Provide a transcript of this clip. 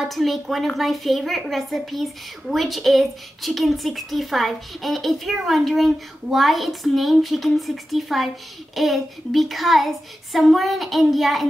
To make one of my favorite recipes, which is chicken 65. And if you're wondering why it's named chicken 65, is because somewhere in India in